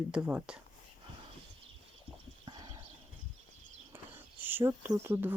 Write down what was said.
Віддавати. Що тут у